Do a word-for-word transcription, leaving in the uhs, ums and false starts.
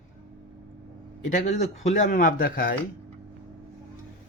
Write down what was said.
এটাকে যদি খুলে আমি মাপ দেখাই।